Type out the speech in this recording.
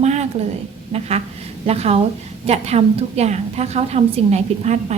ากๆเลยนะคะ และเขาจะทำทุกอย่าง ถ้าเขาทำสิ่งไหนผิดพลาดไป